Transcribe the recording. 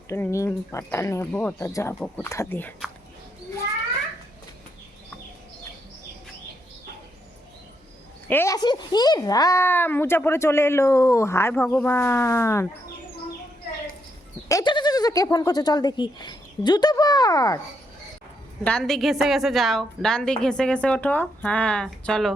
তো নিম পাতা নেবো, তা যাবো কোথা দিয়ে? এই আসি, ই রাম, মুজা পরে চলে এলো, হায় ভগবান। এই চল চল, চল, কে ফোন করছে চল দেখি। জুতো পর। ডান দিক ঘেসে ঘেসে যাও, ডান দিক ঘেসে ঘেসে ওঠো। হ্যাঁ চলো।